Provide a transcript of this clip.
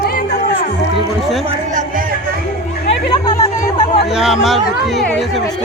বস্তু বিক্ৰী কৰিছে। এয়া আমাৰ বিক্ৰী কৰি আছে বস্তু।